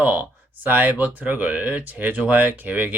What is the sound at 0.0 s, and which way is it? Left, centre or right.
Speech, right.